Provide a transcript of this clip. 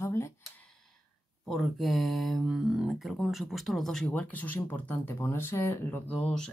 Porque creo que me los he puesto los dos igual, que eso es importante, ponerse los dos.